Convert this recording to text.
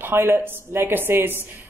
Pilots, legacies,